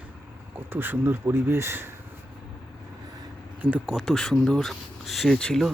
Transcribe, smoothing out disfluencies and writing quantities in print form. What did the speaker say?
কত সুন্দর পরিবেশ, কিন্তু কত সুন্দর সে ছিল।